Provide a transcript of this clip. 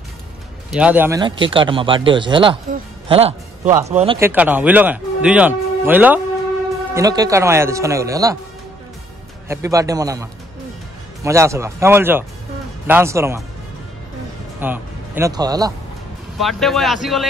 ଇହାଦେ ଆମେ ନା କେକ୍ କାଟମା, ବାର୍ଥଡେ ଅଛେ, ହେଲା? ହେଲା? ତ ଆସବ ଏନ, କେକ୍ କାଟମା, ବୁଝଲ କେଁ? ଦୁଇ ଜଣ, ବୁଝଲ? ଇନ କେକ୍ କାଟମା ଇହାଦେ ଛନେ ଗଲେ, ହେଲା? Happy birthday ମନାମା। ମଜା ଆସବା। କାଁ ବୋଲଛ? ଡାନ୍ସ କର୍ମା। ହଁ, ଇନ ଥ, ହେଲା? ବାର୍ଥଡେ ବୟ ଆସିଗଲେ।